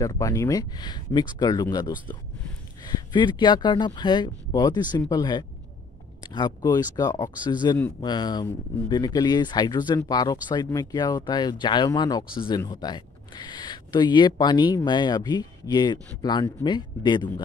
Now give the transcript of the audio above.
पानी में मिक्स कर लूँगा दोस्तों। फिर क्या करना है, बहुत ही सिंपल है। आपको इसका ऑक्सीजन देने के लिए इस हाइड्रोजन पारऑक्साइड में क्या होता है, जायमान ऑक्सीजन होता है। तो ये पानी मैं अभी ये प्लांट में दे दूंगा।